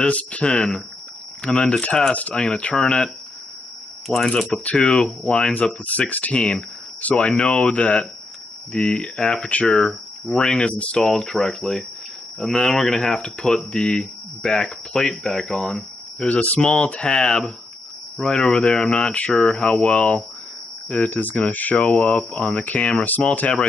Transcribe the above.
This pin. And then to test, I'm going to turn it, lines up with 2, lines up with 16. So I know that the aperture ring is installed correctly. And then we're going to have to put the back plate back on. There's a small tab right over there. I'm not sure how well it is going to show up on the camera. Small tab right